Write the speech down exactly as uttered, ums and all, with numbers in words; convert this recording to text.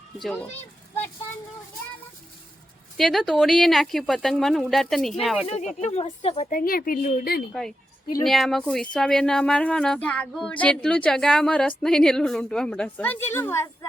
જુઓ, તે તો તોડીએ નાખ્યું પતંગ, મને ઉડાડતા નહીં આવડતું. કેટલું મસ્ત પતંગ હે, પેલું ઉડે ને. કઈ ને આમાં કોઈ વિશ્વાબેન અમારે હે ને ધાગો ઉડે ને. જેટલું ચગાવવામાં રસ નહીં ને એટલું લૂંટવામાં રસ. પણ કેટલું મસ્ત.